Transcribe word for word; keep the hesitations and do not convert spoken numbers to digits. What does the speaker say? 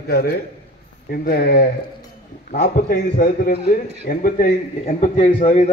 இருக்காரு. இந்த நாற்பத்தி ஐந்து சதவீதத்திலிருந்து எண்பத்தி ஐந்து எண்பத்தி ஏழு சதவீதம்.